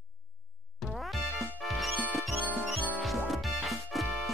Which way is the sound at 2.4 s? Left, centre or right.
Right.